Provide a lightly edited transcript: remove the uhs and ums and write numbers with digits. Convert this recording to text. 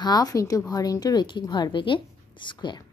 Half into ভর into রৈখিক ভরবেগের স্কোয়ার।